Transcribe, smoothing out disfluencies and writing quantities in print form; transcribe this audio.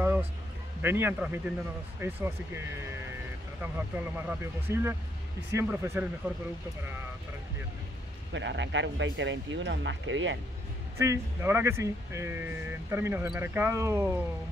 Venían transmitiéndonos eso, así que tratamos de actuar lo más rápido posible y siempre ofrecer el mejor producto para el cliente. Bueno, arrancar un 2021 más que bien. Sí, la verdad que sí. En términos de mercado, un